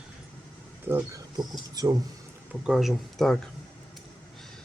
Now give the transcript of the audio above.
Так, покупцю покажу. Так.